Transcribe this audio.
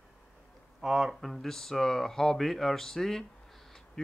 are in this HobbyRC. You